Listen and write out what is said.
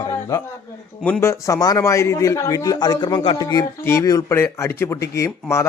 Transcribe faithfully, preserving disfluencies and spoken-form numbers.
പറയുന്നത്. മുൻപ് സമാനമായ രീതിയിൽ വീട്ടിൽ അതിക്രമം കാട്ടുകയും ടി വി ഉൾപ്പെടെ അടിച്ചു പൊട്ടിക്കുകയും മാതാ.